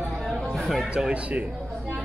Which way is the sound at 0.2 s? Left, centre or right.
Centre.